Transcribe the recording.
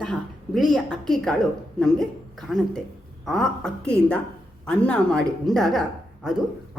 ಬಿಳಿಯ ಅಕ್ಕಿ ಕಾಳು ನಮಗೆ ಕಾಣುತ್ತೆ. ಆ ಅಕ್ಕಿಯಿಂದ ಅನ್ನ ಮಾಡಿ ಉಂಡಾಗ ಅದು.